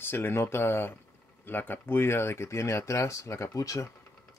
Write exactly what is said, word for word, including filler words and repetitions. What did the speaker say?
Se le nota la capulla de que tiene atrás, la capucha.